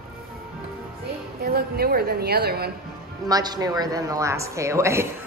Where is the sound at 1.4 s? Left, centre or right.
Right.